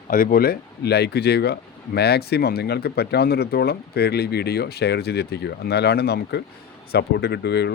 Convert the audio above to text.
അതുപോലെ ലൈക്ക് ചെയ്യുക. മാക്സിമം നിങ്ങൾക്ക് പറ്റാവുന്നിടത്തോളം പേരിൽ ഈ വീഡിയോ ഷെയർ ചെയ്തെത്തിക്കുക. എന്നാലാണ് നമുക്ക് സപ്പോർട്ട് കിട്ടുകയുള്ളൂ.